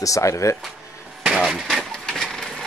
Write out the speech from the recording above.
The side of it.